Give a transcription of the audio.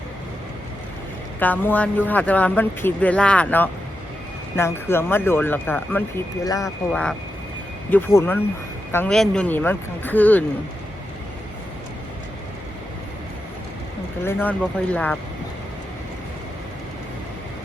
กะม่วนอยู่ค่ะ แต่ว่ามันผิดเวลาเนาะ นั่งเครื่องมาโดนแล้วก็มันผิดเวลา เพราะว่าอยู่พู้นมันกลางเว็น อยู่นี่มันกลางคืน มันก็เลยนอนบ่ค่อยหลับ